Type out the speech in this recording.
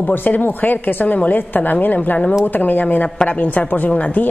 Por ser mujer, que eso me molesta también, en plan, no me gusta que me llamen para pinchar por ser una tía.